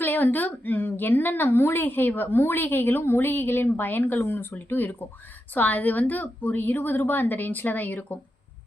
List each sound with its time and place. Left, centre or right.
0.0 s a woman's voice: left